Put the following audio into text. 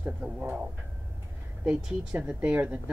Of the world. They teach them that they are the